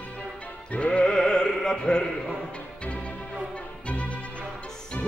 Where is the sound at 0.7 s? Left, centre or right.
Left.